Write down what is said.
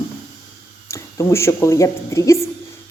Тому що коли я підріз,